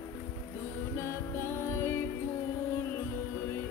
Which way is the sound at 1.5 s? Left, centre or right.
Left.